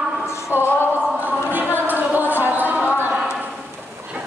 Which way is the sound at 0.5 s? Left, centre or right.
Left.